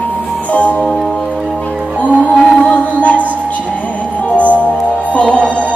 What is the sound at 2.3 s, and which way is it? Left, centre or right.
Music, left.